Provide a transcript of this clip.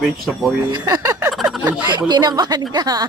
Vegetable. Vegetable. Kinabahan ka.